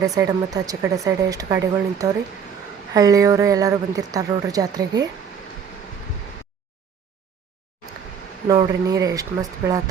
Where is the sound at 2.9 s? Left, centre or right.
Centre.